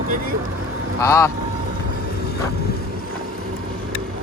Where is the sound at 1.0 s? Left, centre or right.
Centre.